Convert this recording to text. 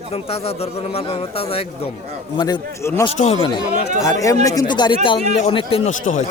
একদম তাজা দরকার মাল পাবো, তাজা একদম, মানে নষ্ট হবে না। আর এমনি কিন্তু গাড়িতে আনলে অনেকটাই নষ্ট হয়।